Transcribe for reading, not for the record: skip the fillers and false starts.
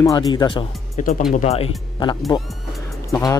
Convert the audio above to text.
Mga Adidas oh. Ito pang babae, panakbo. Naka